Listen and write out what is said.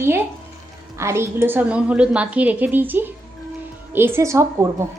দিয়ে আর এইগুলো সব নুন হলুদ মাখিয়ে রেখে দিয়েছি, এসে সব করব।